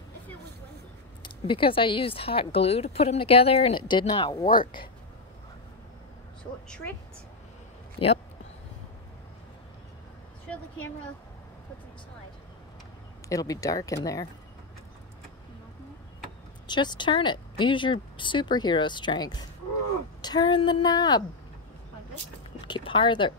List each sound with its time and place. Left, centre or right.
1.2 s speech: centre
8.0 s speech: centre
13.3 s speech: centre
16.6 s speech: centre
22.7 s speech: centre